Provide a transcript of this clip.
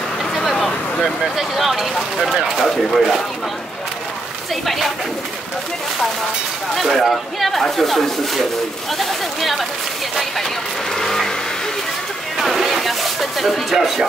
这会不？这是多少？小铁会啦。这160。 5片200吗？对啊，它就剩4片而已。哦，这个是5片200，剩4片，那160。这比较小。